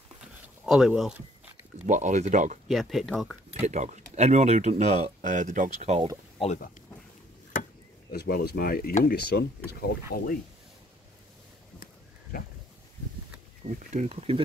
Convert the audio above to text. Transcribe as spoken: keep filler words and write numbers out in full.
Ollie will. What, Ollie the dog? Yeah, pit dog. Pit dog. Anyone who doesn't know, uh, the dog's called Oliver. As well as my youngest son is called Ollie. Jack, are we doing a cooking video?